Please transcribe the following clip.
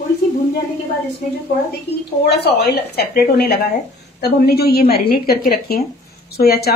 थोड़ी सी भून जाने के बाद इसमें जो थोड़ा देखिए थोड़ा सा ऑयल सेपरेट होने लगा है, तब हमने जो ये मैरिनेट करके रखे हैं सोया।